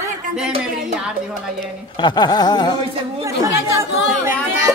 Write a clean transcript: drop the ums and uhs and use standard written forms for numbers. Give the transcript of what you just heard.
Déjeme brillar, dijo la Jenny. Yo voy segundo.